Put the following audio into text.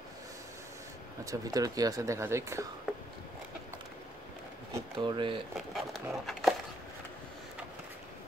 আচ্ছা, ভিতরে কি আছে দেখা যাক। ভিতরে আপনার।